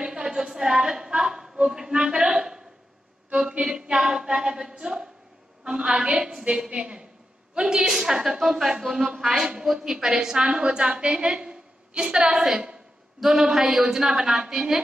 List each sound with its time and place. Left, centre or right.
0.0 s a sound: centre
3.5 s singing: centre
5.6 s a woman's voice: centre
6.4 s a woman's voice: right